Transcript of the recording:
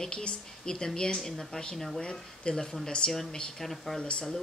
Y también en la página web de la Fundación Mexicana para la Salud.